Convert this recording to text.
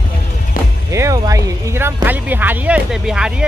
हे हो भाई, एकरा में खाली बिहारी है, बिहारी।